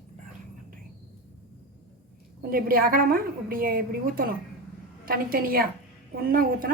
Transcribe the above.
கொஞ்சம் இப்படி அகலமாக இப்படி இப்படி ஊற்றணும். தனித்தனியாக ஒன்றா ஊற்றினா.